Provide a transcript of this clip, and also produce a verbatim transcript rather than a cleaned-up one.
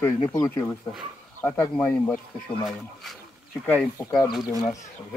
Не вийшло. А так маємо, бачите, що маємо. Чекаємо, поки буде у нас вже.